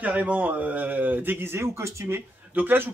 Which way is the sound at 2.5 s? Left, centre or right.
Right.